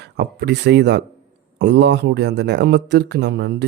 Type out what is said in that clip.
அப்படி செய்தால் அல்லாஹுடைய அந்த நிஅமத்திற்கு நாம் நன்றி.